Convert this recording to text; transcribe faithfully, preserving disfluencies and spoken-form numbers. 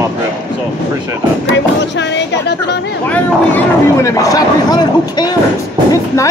Rip. So appreciate that. Great Wall of China ain't got nothing on him. Why are we interviewing him? He shot three hundred. Who cares? It's nine.